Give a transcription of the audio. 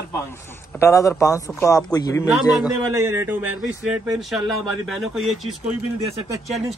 18,500 का आपको ये भी मिल जाएगा। मानने वाला ये रेट है उमैर भाई, इस रेट पे इंशाल्लाह हमारी बहनों को ये चीज कोई भी नहीं दे सकता, चैलेंज।